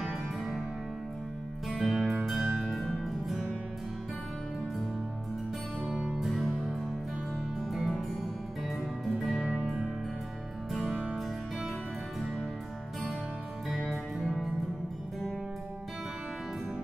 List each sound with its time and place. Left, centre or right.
0.1 s music: centre
1.8 s music: centre
5.9 s music: centre
6.1 s music: centre
10.8 s music: centre
13.7 s music: centre